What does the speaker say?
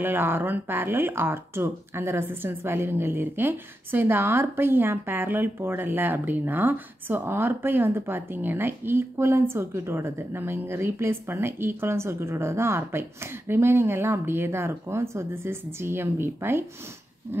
R1 parallel R2, அந்த resistance value இங்கே எழுதியிருக்கேன். ஸோ இந்த ஆர்பை ஏன் பேரலல் போடலை அப்படின்னா, ஸோ ஆர்பை வந்து பார்த்தீங்கன்னா ஈக்குவலன் சர்க்யூட்டோடது, நம்ம இங்கே ரீப்ளேஸ் பண்ண ஈக்குவலன் சர்க்யூட்டோடது தான் ஆர்பை. ரிமைனிங் எல்லாம் அப்படியே தான் இருக்கும். So this is GMV pi.